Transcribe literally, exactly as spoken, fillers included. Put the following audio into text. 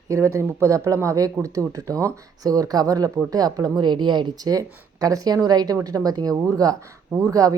இருபத்தஞ்சி முப்பது அப்பளமாகவே கொடுத்து விட்டுட்டோம். ஸோ ஒரு கவரில் போட்டு அப்பளமும் ரெடி ஆகிடுச்சு. கடைசியான ஒரு ஐட்டம் விட்டுட்டோம் பார்த்தீங்க, ஊறுகாய். ஊறுகாவையும்.